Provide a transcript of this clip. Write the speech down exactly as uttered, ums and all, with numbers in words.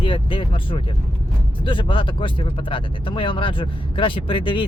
дев'ять, дев'ять маршрутів. Це дуже багато коштів ви потратите. Тому я вам раджу, краще передивіться.